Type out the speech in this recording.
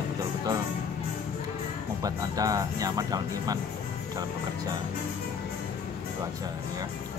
Betul-betul membuat Anda nyaman dalam iman dalam bekerja. Itu aja ya.